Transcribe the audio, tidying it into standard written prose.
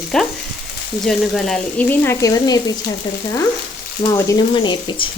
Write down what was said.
ఇంకా జొన్న గొలాలు ఇవి నాకు ఎవరు నేర్పించారు తెలుసా? మా వదినమ్మ నేర్పించింది.